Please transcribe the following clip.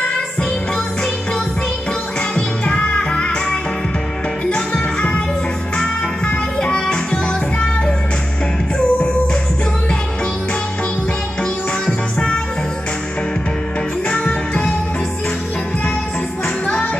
I see you, see you, see you every time. And oh my, I like your style. You make me, make me, make me wanna try. And now I beg to see you dance just one more.